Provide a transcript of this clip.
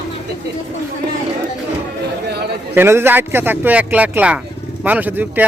কেন যদি আটকা থাকতো একলা একলা মানুষের যদি।